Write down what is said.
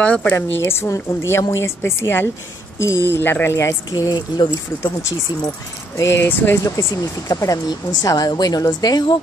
Para mí es un día muy especial y la realidad es que lo disfruto muchísimo. Eso es lo que significa para mí un sábado. Bueno, los dejo.